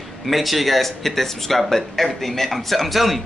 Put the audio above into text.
Make sure you guys hit that subscribe button. Everything, man. I'm telling you.